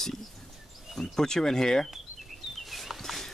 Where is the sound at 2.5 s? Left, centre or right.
Centre.